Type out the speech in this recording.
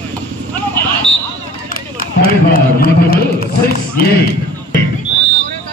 Point for Mathamal 6-8.